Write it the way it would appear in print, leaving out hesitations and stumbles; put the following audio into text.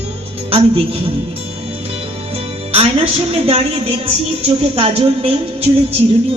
আমি দেখিনি। আয়নার সামনে দাঁড়িয়ে দেখছি চোখে কাজল নেই, চুলে চিরুনিও।